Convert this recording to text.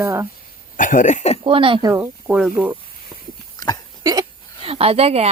अरे. कोण आहे हो कोळगो? आता काय?